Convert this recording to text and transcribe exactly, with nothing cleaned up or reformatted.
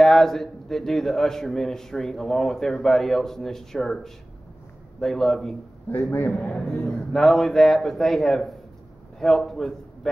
Guys that, that do the usher ministry along with everybody else in this church, they love you. Amen. Not only that, but they have helped with